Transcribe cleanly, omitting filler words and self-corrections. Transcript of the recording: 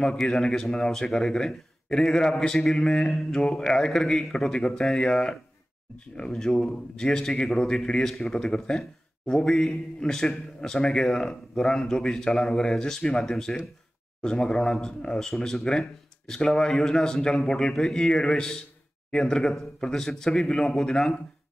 किए जाने के संबंध में आवश्यक कार्य करें। यानी अगर आप किसी बिल में जो आयकर की कटौती करते हैं या जो जीएसटी की कटौती, टीडीएस की कटौती करते हैं, तो वो भी निश्चित समय के दौरान जो भी चालान वगैरह है जिस भी माध्यम से तो जमा करवाना सुनिश्चित करें। इसके अलावा योजना संचालन पोर्टल पर ई एडवाइस के अंतर्गत प्रदर्शित सभी बिलों को दिनांक